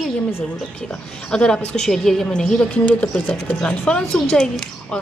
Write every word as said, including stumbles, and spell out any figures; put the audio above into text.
Area में ज़रूर रखिएगा। अगर आप इसको शेडी एरिया में नहीं रखेंगे तो फिर ज़्यादातर ब्रांच फ़ौरन सूख जाएगी और।